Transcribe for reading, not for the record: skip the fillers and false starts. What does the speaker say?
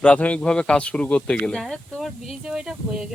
প্রাথমিকভাবে কাজ শুরু করতে গেলে। যাই হোক, তোমার ব্রিজে ওইটা হয়ে।